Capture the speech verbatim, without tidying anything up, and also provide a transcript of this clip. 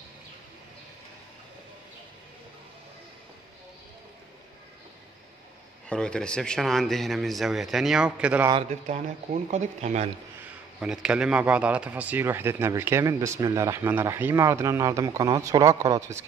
رؤية الريسبشن عندي هنا من زاوية تانية. وبكده العرض بتاعنا يكون قد اكتمل، ونتكلم مع بعض على تفاصيل وحدتنا بالكامل. بسم الله الرحمن الرحيم. عرضنا النهارده من قناة سوق العقارات في.